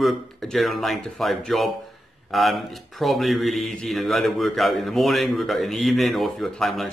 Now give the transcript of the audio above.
Work a general 9 to 5 job, it's probably really easy. You know, you either work out in the morning, work out in the evening, or if your time lunch.